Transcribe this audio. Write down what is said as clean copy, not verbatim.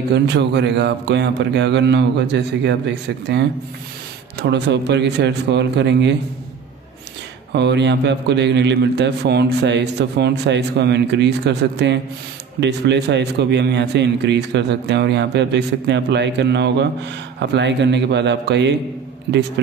Icon show करेगा। आपको यहाँ पर क्या करना होगा, जैसे कि आप देख सकते हैं थोड़ा सा ऊपर की साइड स्क्रॉल करेंगे और यहाँ पे आपको देखने के लिए मिलता है फ़ॉन्ट साइज़। तो फ़ॉन्ट साइज़ को हम इंक्रीज़ कर सकते हैं, डिस्प्ले साइज़ को भी हम यहाँ से इंक्रीज़ कर सकते हैं। और यहाँ पे आप देख सकते हैं अप्लाई करना होगा। अप्लाई करने के बाद आपका ये डिस्प्ले।